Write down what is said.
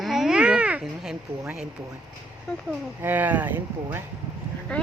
ดูเห็นปู่ไหมเห็นปู่ไหม เออเห็นปู่ไหม